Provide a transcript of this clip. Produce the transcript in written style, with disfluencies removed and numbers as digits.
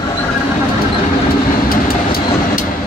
(no speech)